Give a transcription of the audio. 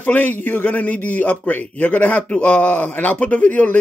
Definitely, you're going to need the upgrade. You're going to have to, and I'll put the video link.